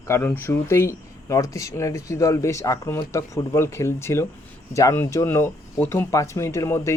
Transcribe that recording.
কারণ শুরুতেই north east United দল বেশ আক্রমণাত্মক ফুটবল খেলছিল, যার জন্য প্রথম 5 মিনিটের মধ্যেই।